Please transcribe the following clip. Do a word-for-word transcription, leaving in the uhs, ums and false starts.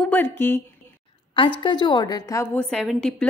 उबर की। आज का जो ऑर्डर था वो सेवेंटी प्लस।